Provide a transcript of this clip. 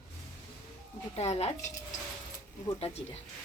গোটা এলাচ, গোটা জিরা।